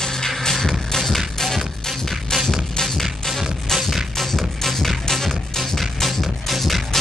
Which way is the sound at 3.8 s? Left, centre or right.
Centre.